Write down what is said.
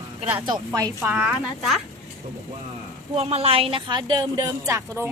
กระจกไฟฟ้านะจ๊ะ พวงมาลัยนะคะ เดิมๆจากโรง